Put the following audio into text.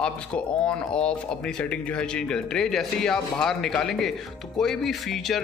आप इसको on off अपनी सेटिंग जो है चेंज कर। ट्रे जैसे ही आप बाहर निकालेंगे तो कोई भी फीचर।